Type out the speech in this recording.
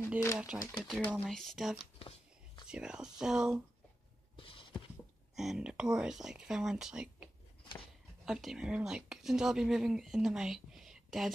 Do after I go through all my stuff, see what I'll sell. And of course, like if I want to like update my room, like since I'll be moving into my dad's.